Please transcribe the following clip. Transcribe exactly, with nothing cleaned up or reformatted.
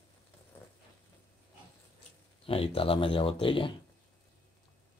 Ahí está la media botella.